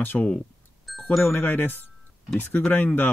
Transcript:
ましょう。ここでお願いです。ディスクグラインダー。